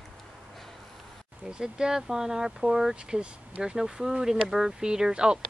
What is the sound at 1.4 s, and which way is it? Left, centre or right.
Speech, centre.